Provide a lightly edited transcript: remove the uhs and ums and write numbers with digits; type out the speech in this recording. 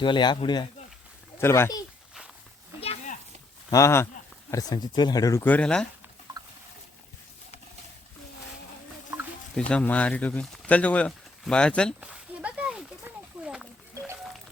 या पुढे या. चल बाय. हां हां, अरे संचित, चल, हळूहळू कर याला. तुझ्या मारी टोपी. चल चल बाय, चल. हे बघा, इथे पण एक फुल आलं.